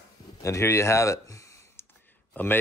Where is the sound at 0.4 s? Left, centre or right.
Left.